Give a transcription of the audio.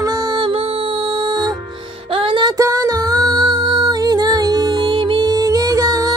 まま、あなたのいない右側。